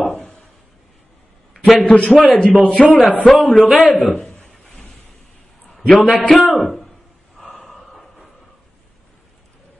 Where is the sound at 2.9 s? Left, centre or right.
Left.